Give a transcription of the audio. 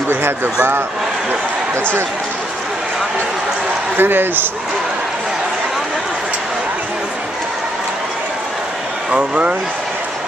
We had the vow. That's it. Finished. Over.